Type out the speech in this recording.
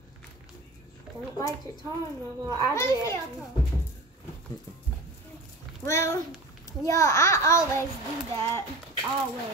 Don't bite your tongue no more. I did. Well, yeah, I always do that. Always.